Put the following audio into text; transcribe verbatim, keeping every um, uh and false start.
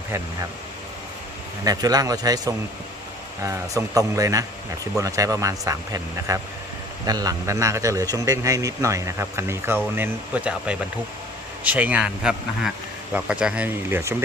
แผ่นครับ แหนบชุดล่างเราใช้ทรง ทรงตรงเลยนะแหนบชุดบนเราใช้ประมาณ สาม แผ่นนะครับ ด้านหลังด้านหน้าก็จะเหลือช่วงเด้งให้นิดหน่อยนะครับคันนี้เขาเน้นเพื่อจะเอาไปบรรทุก ใช้งานครับนะฮะเราก็จะให้เหลือช่วง